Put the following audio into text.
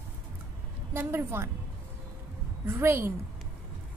Number 1. Rain.